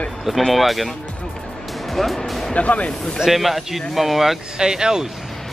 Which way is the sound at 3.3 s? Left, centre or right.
Centre.